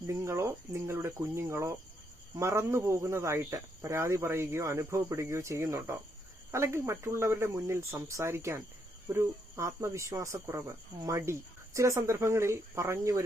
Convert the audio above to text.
നിങ്ങളോ നിങ്ങളുടെ കുഞ്ഞുങ്ങളോ മറന്നു പോകുന്നതായിട്ട് പരാതി പറയുകയോ അനുഭവപ്പെടുകയോ ചെയ്യുന്നുണ്ടോ? അല്ലെങ്കിൽ മറ്റുള്ളവരുടെ മുന്നിൽ സംസാരിക്കാൻ ഒരു ആത്മവിശ്വാസക്കുറവ്, മടി, ചില സന്ദർഭങ്ങളിൽ പറഞ്ഞു.